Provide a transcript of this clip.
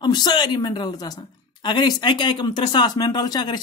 یِم چھِ سٲری مِنرَلٕز آسان۔ اگر أسۍ اَکہِ اَکہِ یِم 3000 مِنرَل چھِ، اگر أسۍ۔